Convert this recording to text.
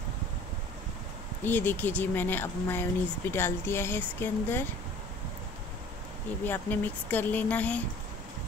ये देखिए जी, मैंने अब मायोनीज़ भी डाल दिया है इसके अंदर। ये भी आपने मिक्स कर लेना है।